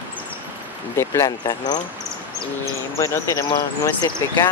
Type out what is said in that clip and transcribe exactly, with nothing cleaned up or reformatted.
de plantas, ¿no? Y bueno, tenemos nueces pecan.